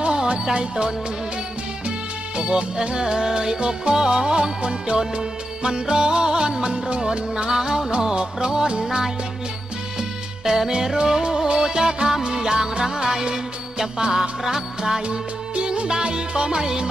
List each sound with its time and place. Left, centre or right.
0.0 s music: right
1.9 s music: right
8.8 s music: centre
15.0 s music: right